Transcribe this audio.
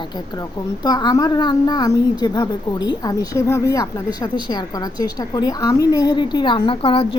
এক এক রকম। তো আমার রান্না আমি যেভাবে করি আমি সেভাবেই আপনাদের সাথে শেয়ার করার চেষ্টা করি। আমি নেহেরিটি রান্না করার জন্য।